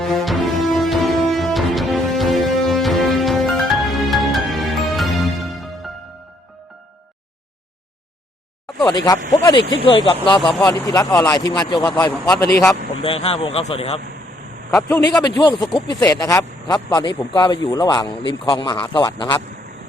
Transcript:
สวัสดีครับพบกันอีกเช่นเคยกับนสพนิติรัฐออนไลน์ทีมงานโจคอซอยผมออสมาลีครับ ผมแดงห้าวงครับ สวัสดีครับ ครับช่วงนี้ก็เป็นช่วงสกู๊ปพิเศษนะครับครับ ตอนนี้ผมก็ไปอยู่ระหว่างริมคลองมหาสวัสดิ์นะครับ